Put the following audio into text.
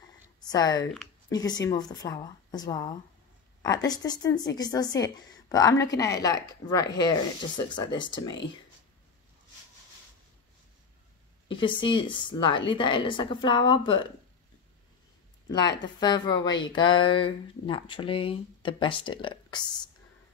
So you can see more of the flower as well. At this distance, you can still see it, but I'm looking at it like right here and it just looks like this to me. You can see slightly that it looks like a flower, but like the further away you go, naturally, the best it looks.